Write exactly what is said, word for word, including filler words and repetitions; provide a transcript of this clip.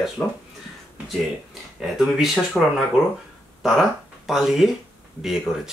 আসলো যে তুমি বিশ্বাস করো না করো, তারা পালিয়ে বিয়ে করেছে।